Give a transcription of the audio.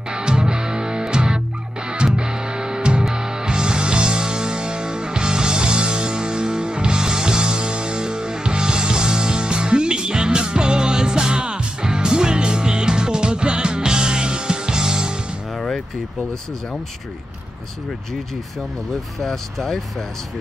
Me and the boys are we're living for the night. All right, people, this is Elm Street. This is where Gigi filmed the Live Fast, Die Fast video.